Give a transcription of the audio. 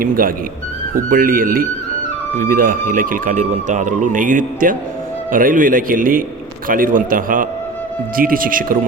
ನಿಮಗಾಗಿ ಹುಬ್ಬಳ್ಳಿಯಲ್ಲಿ ವಿವಿಧ ಇಲಾಖೆಯಲ್ಲಿ ಖಾಲಿರುವಂತಹ, ಅದರಲ್ಲೂ ನೈಋತ್ಯ ರೈಲ್ವೆ ಇಲಾಖೆಯಲ್ಲಿ ಖಾಲಿರುವಂತಹ GT ಶಿಕ್ಷಕರು.